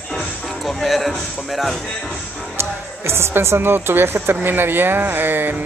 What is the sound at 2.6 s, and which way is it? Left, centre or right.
Speech, right.